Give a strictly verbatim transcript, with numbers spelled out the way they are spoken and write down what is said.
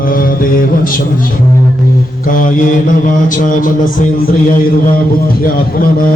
ദേവ ശംഭോ. കായേന വാചാ മനസേന്ദ്രിയൈർവാ ബുദ്ധ്യാത്മനാ.